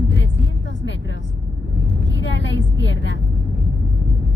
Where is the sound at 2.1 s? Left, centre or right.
Left.